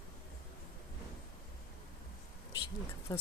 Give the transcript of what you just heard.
Bir şeyin kafası.